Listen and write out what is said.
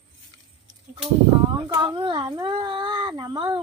Con nữa là nó nằm ở.